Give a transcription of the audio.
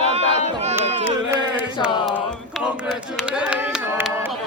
Congratulation, congratulation.